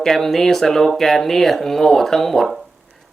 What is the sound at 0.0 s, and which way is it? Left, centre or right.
Speech, centre.